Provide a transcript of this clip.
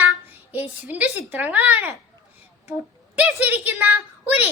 യേശുവിന്റെ ചിത്രങ്ങളാണ്. പൊട്ടിച്ചിരിക്കുന്ന ഒരു